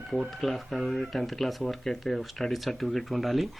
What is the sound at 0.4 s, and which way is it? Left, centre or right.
Speech, centre.